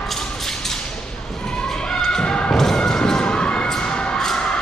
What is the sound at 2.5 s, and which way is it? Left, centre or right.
Cheering, centre.